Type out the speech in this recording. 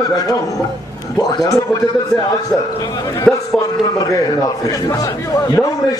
बैठा हूँ तो 1875 से आज तक 10 पार्लियामेंट मेंबर गए हैं नॉर्थ कश्मीर से, 9।